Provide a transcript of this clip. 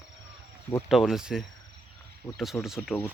ভুট্টা বলেছে, ভুট্টা ছোট ছোট।